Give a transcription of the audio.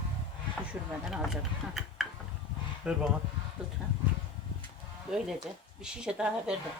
Düşürmeden alacağım. Heh, Ver bana. Tut ha. Böylece bir şişe daha verdim.